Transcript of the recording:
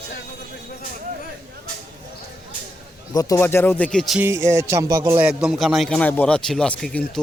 গত বাজারেও দেখেছি চাম্পাকলা একদম কানায় কানায় ভরা ছিল, আজকে কিন্তু